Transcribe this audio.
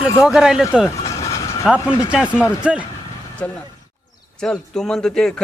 दोघं राहिले तर आपण बी चान्स मारू, चल. चल ना, चल, तू म्हणतो ते.